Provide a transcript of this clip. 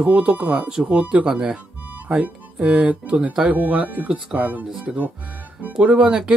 主砲とかが、主砲っていうかね、はい、大砲がいくつかあるんですけど、これはね、結